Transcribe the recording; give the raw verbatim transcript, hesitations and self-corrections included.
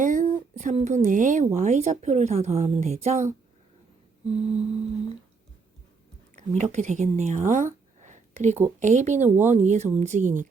삼분의 y좌표를 다 더하면 되죠? 음, 그럼 이렇게 되겠네요. 그리고 에이비는 원 위에서 움직이니까.